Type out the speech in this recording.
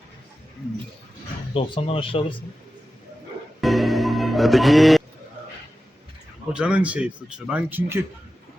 90'dan aşağı alırsın. Hocanın şeyi suçu. Ben çünkü.